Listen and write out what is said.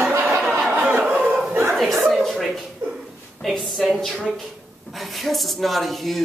Eccentric. Eccentric. I guess it's not a huge.